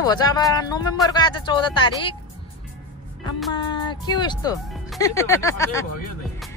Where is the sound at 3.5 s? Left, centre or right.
Centre.